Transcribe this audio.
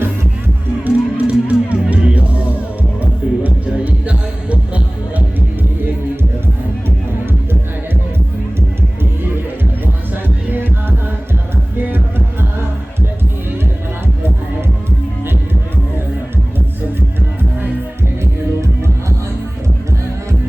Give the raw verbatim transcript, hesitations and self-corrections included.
ยอดดวงใจได้หมดรักรักพี่ พี่ว่าสัญญาจะรักเดียว จะมีรักไว้ ให้ วันสุดท้ายให้ลงมา